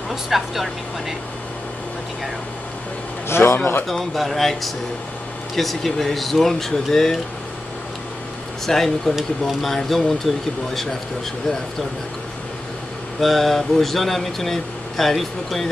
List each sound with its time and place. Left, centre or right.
0.1 s speech: centre
3.3 s a man's voice: left
4.0 s speech: centre
8.6 s speech: centre
9.7 s speech: centre
13.2 s speech: centre